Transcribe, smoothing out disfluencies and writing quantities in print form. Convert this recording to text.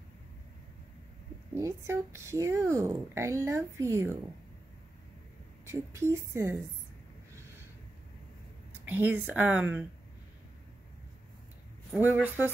You're so cute. I love you. Two pieces. He's, we were supposed